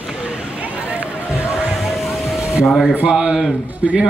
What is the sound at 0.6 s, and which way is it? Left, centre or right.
Run, right.